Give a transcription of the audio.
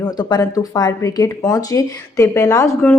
હતો, પરંતુ fire brigade પહોંચે તે પહેલા જ ઘણું.